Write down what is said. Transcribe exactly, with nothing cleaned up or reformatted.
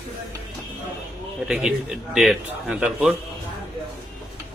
এটা কি ডেট? হ্যাঁ, তারপর?